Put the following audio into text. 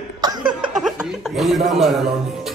See? You ain't about nothing alone.